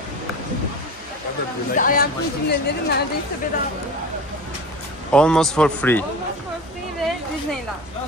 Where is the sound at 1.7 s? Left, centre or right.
Left.